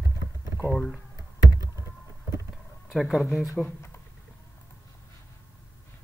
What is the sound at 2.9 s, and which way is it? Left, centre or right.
Speech, centre.